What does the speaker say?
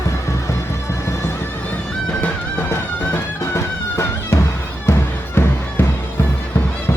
(no speech)